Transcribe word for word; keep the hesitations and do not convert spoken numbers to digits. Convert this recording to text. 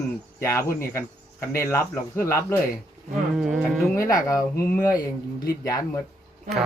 ยาพวกนี้คันคันได้รับเราก็คือรับเลย อืม คันถึงเวลาก็หูเมื่อเองฤทธิ์ยานหมด ครับ